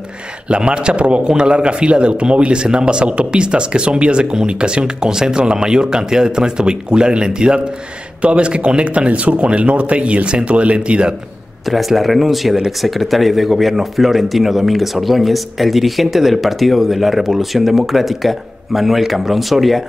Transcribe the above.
La marcha provocó una larga fila de automóviles en ambas autopistas, que son vías de comunicación que concentran la mayor cantidad de tránsito vehicular en la entidad, toda vez que conectan el sur con el norte y el centro de la entidad. Tras la renuncia del exsecretario de Gobierno Florentino Domínguez Ordóñez, el dirigente del Partido de la Revolución Democrática, Manuel Cambrón Soria,